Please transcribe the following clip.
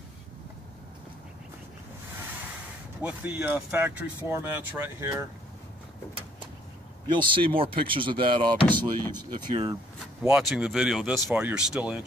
With the factory floor mats right here. You'll see more pictures of that, obviously. If you're watching the video this far, you're still interested.